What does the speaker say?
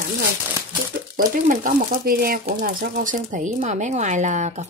Thôi. Bữa trước mình có một cái video của là rau câu sơn thủy mà mấy ngoài là cà.